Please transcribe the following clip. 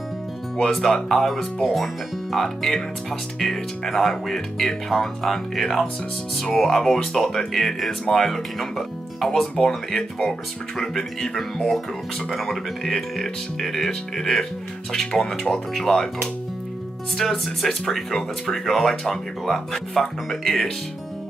Was that I was born at 8 minutes past 8 and I weighed 8 pounds and 8 ounces. So I've always thought that 8 is my lucky number. I wasn't born on the 8th of August, which would have been even more cool, because then I would have been 8, 8, 8, 8, 8, 8. I was actually born on the 12th of July, but still, it's pretty cool. It's pretty cool. I like telling people that. Fact number 8.